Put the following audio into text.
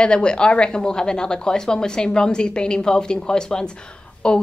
I reckon we'll have another close one. We've seen Romsey's been involved in close ones all